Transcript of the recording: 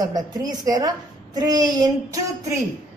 3 ஸ்கொயர்னா 3 into 3.